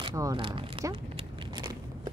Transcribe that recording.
トラちゃん。